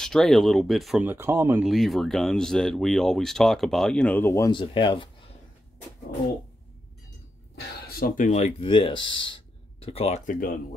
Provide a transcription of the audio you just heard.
Stray a little bit from the common lever guns that we always talk about, you know, the ones that have, oh, something like this to cock the gun.